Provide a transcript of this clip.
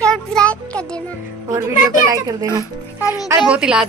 Subscribe कर देना। और वीडियो को लाइक कर देना। अरे बहुत हिला।